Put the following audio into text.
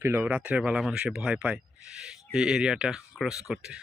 রাত্রের বেলা মানুষে ভয় পায় এই এরিয়াটা ক্রস করতে।